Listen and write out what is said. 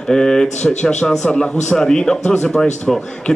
Trzecia szansa dla Husarii. No, drodzy Państwo, kiedy